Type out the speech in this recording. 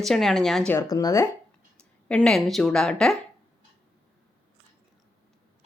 വെളിച്ചെണ്ണയാണ് ഞാൻ ചേർക്കുന്നത്. എണ്ണയൊന്ന് ചൂടാകട്ടെ.